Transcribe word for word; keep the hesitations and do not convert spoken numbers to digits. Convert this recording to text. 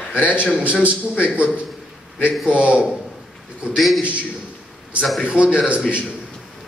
Rečem vsem skupaj kot neko, neko dediščino za prihodnje razmišljanje.